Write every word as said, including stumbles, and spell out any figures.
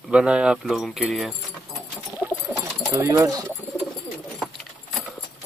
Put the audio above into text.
बनाया आप लोगों के लिए। तो व्यूअर्स।